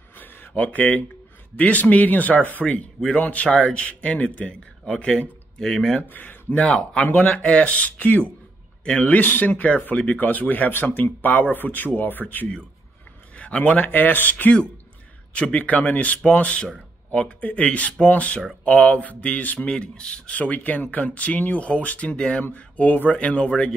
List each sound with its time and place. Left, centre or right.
0.1 s a sound: left
0.5 s speech: left
5.6 s speech: centre
6.0 s speech: left
13.4 s speech: left
15.3 s speech: left
19.7 s speech: centre